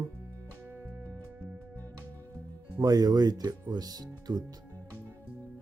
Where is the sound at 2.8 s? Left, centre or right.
Right.